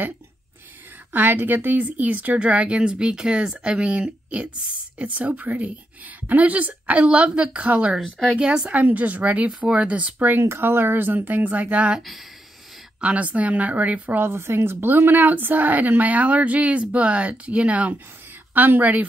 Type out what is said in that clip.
I had to get these Easter dragons because, I mean, it's so pretty. And I love the colors. I guess I'm just ready for the spring colors and things like that. Honestly, I'm not ready for all the things blooming outside and my allergies, but, you know, I'm ready.